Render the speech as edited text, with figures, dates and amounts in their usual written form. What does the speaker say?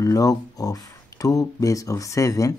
Log of 2 base of 7.